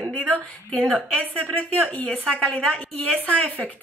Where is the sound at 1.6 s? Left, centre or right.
Left.